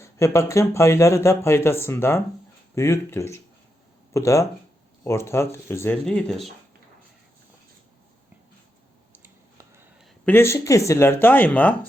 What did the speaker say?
Ve bakın payları da paydasından büyüktür. Bu da ortak özelliğidir. Bileşik kesirler daima